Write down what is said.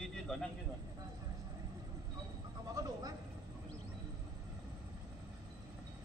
ยืดก่อนนั่งยืดก่อน เอาหมอกระดูกไหม